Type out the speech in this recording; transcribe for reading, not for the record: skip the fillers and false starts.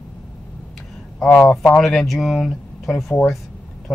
Founded in June 24th,